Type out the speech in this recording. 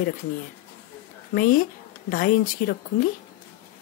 रखनी है। मैं ये 2.5 इंच की रखूंगी।